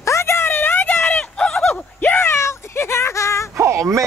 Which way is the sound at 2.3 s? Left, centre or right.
Left.